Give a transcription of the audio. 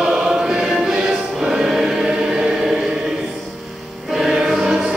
In this place. There's a